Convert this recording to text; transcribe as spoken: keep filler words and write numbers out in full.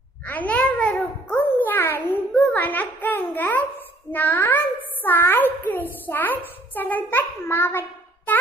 அனைவருக்கும் என் அன்பு வணக்கங்கள். நான் சாய் கிருஷ்ணன், செங்கல்பட்டு மாவட்டம்.